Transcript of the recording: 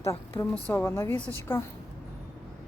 Так, примусова навісочка.